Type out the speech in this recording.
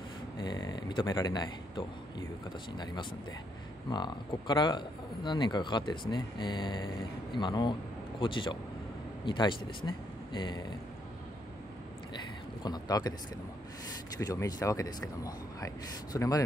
認められないという形になりますんで、まあ、ここから何年かかかってですね、今の高知城に対してですね、行ったわけですけども、築城を命じたわけですけども、はい、それまで。